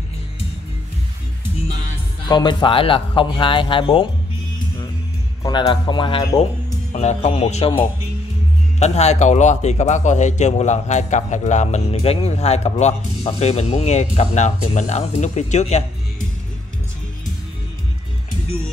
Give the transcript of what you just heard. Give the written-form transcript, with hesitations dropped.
Con bên phải là 0224. Con này là 0224, con này là 0161. Đánh hai cầu loa thì các bác có thể chơi một lần hai cặp hoặc là mình gắn hai cặp loa, và khi mình muốn nghe cặp nào thì mình ấn nút phía trước nha.